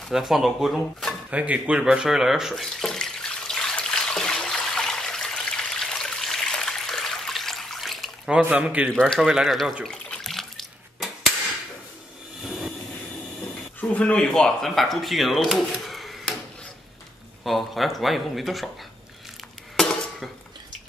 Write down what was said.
咱放到锅中，咱给锅里边稍微来点水，然后咱们给里边稍微来点料酒。15分钟以后啊，咱把猪皮给它捞出。哦，好像煮完以后没多少了。